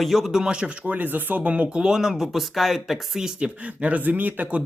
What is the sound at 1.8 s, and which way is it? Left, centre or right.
Speech, centre.